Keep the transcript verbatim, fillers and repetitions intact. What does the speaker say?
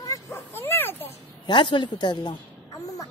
என்ன அது? யார் சொல்லி கொடுத்தாருலாம்? அம்மா.